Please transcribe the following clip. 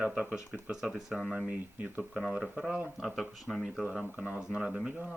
А також підписатися на мій YouTube канал Реферал, а також на мій телеграм-канал "З нуля до мільйона".